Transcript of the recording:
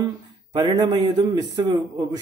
परिणमयितुं Miss.